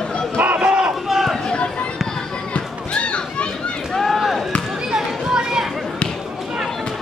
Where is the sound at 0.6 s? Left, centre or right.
Right.